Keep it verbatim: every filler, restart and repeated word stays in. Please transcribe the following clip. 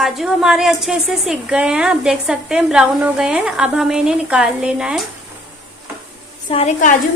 काजू हमारे अच्छे से सिक गए हैं, आप देख सकते हैं ब्राउन हो गए हैं। अब हमें इन्हें निकाल लेना है। सारे काजू।